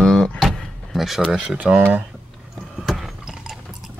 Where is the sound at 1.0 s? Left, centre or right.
Centre.